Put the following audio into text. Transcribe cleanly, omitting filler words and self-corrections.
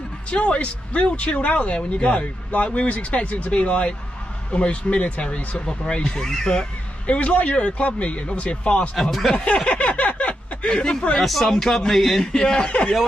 Do you know what? It's real chilled out there when you go. Like, we was expecting it to be like almost military sort of operation, but it was like you're at a club meeting, obviously a fast one. I think that's some club meeting. Yeah. You know.